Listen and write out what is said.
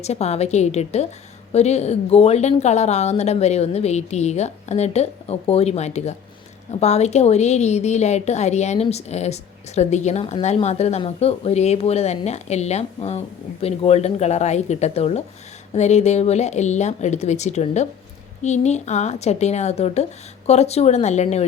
പാവയ്ക്ക ഇട്ടിട്ട് ഒരു ഗോൾഡൻ കളർ ആകുന്നിടം വരെ ഒന്ന് വെയിറ്റ് ചെയ്യുക. എന്നിട്ട് കോരി മാറ്റുക. പാവയ്ക്ക ഒരേ രീതിയിലായിട്ട് അരിയാനും ശ്രദ്ധിക്കണം. എന്നാൽ മാത്രമേ നമുക്ക് ഒരേപോലെ തന്നെ എല്ലാം പിന്നെ ഗോൾഡൻ കളറായി കിട്ടത്തുള്ളൂ. അന്നേരം ഇതേപോലെ എല്ലാം എടുത്ത് വെച്ചിട്ടുണ്ട്. ഇനി ആ ചട്ടീനകത്തോട്ട് കുറച്ചുകൂടെ നല്ലെണ്ണ.